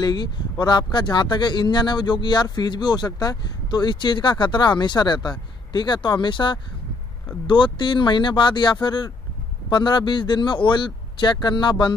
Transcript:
लेगी और आपका जहाँ तक है इंजन है वो जो कि यार फीज भी हो सकता है, तो इस चीज़ का खतरा हमेशा रहता है, ठीक है। तो हमेशा 2-3 महीने बाद या फिर 15-20 दिन में ऑयल चेक करना।